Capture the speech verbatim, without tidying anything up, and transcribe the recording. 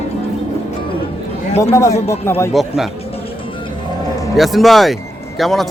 বকনা বাসুর, বকনা ভাই। বকনা। ইয়াসিন ভাই, কেমন আছেন?